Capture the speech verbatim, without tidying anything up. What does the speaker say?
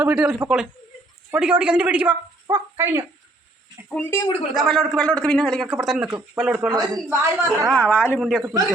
വീട്ടിൽ കളിച്ച് പൊക്കോളി. ഓടിക്കോ ഓടിക്കോ, നിന്റെ വീട്ടിക്ക് പോ പോ, കഴിഞ്ഞു. കുണ്ടിയും കൂടി ഇതാ വെള്ളം എടുക്ക്, വെള്ളം എടുക്ക്. പിന്നെ അല്ലെങ്കിൽ ഒക്കെ ഇവിടെ തന്നെ നിൽക്കും. വെള്ളം എടുക്ക്, വെള്ളം എടുക്ക്. വാൽ മാത്രം. ആ, വാലും കുണ്ടിയൊക്കെ കുടിക്കും.